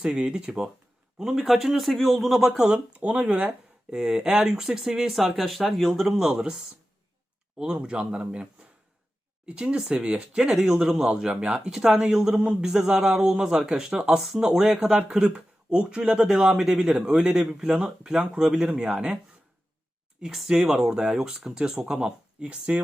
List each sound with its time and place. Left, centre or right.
0.0 s a man's voice: centre
2.7 s a man's voice: right
7.6 s speech: centre
9.5 s a man's voice: centre
14.2 s speech: centre
14.6 s a man's voice: centre
20.2 s a man's voice: centre